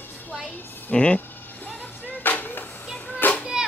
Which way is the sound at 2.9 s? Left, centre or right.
Left.